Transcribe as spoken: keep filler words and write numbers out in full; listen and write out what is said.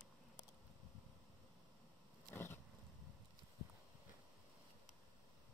(no speech)